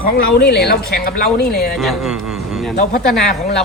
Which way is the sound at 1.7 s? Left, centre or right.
Centre.